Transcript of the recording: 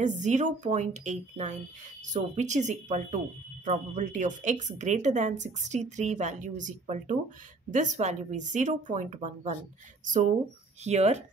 0.89. So which is equal to probability of x greater than 63 value is equal to this value is 0.11. So here